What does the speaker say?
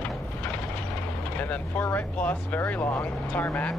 And then 4 right plus, very long, tarmac.